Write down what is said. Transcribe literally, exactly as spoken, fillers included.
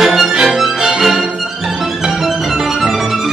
(no speech)